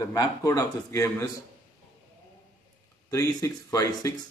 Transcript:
The map code of this game is 3656.